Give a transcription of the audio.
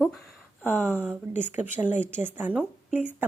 డిస్క్రిప్షన్లో ఇచ్చేస్తాను. ప్లీజ్.